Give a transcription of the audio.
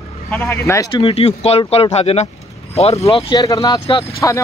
Nice to meet you. Call उठा देना और ब्लॉग शेयर करना आज का कुछ आने।